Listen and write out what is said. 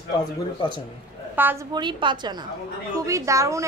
5 ভরি 5 আনা। 5 ভরি 5 আনা, খুবই দারুণ।